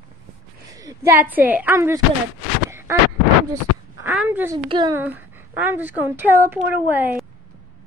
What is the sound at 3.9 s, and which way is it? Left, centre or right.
Speech, centre.